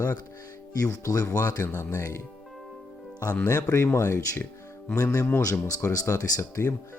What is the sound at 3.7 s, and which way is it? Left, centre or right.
Speech, left.